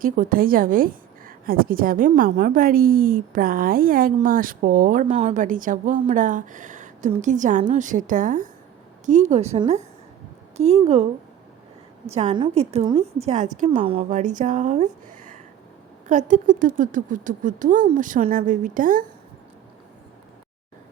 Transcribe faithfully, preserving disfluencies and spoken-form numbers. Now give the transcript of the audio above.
কি কোথায় যাবে? আজকে যাবে মামার বাড়ি। প্রায় এক মাস পর মামার বাড়ি যাব আমরা। তুমি কি জানো সেটা? কি গো সোনা, কি গো, জানো কি তুমি যে আজকে মামা বাড়ি যাওয়া হবে? কত কুতু কুতু কুতু কুতু আমার সোনা বেবিটা।